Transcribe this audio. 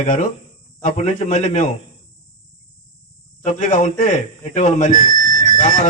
గారు. అప్పటి నుంచి మళ్ళీ మేము స్తబ్దుగా ఉంటే ఇటీవల మళ్ళీ రామారావు.